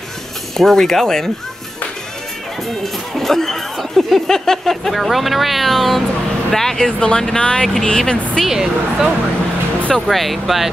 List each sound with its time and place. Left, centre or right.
0.6 s speech: centre
2.8 s speech: centre
7.6 s speech: centre
8.5 s speech: centre
9.9 s speech: centre